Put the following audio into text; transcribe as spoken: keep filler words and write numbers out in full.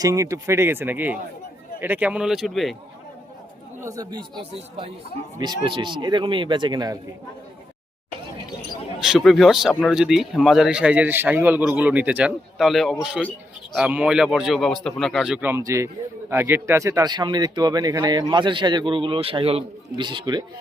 শিং একটু ফেটে গেছে নাকি? এটা কেমন হলে ছুটবে? বিশ পঁচিশ, বাইশ। বিশ পঁচিশ এরকমই বেচা কেনা আর কি। সুপ্রিয় ভিউয়ার্স, আপনারা যদি মাঝারি সাইজের শাহিওয়াল গরুগুলো নিতে চান তাহলে অবশ্যই আহ, ময়লা বর্জ্য ব্যবস্থাপনা কার্যক্রম যে গেটটা আছে তার সামনে দেখতে পাবেন এখানে মাঝারি সাইজের গরুগুলো, শাহিওয়াল বিশেষ করে।